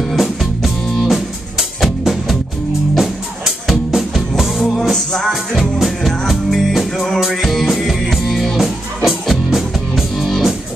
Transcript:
What it's like to know that I made the real.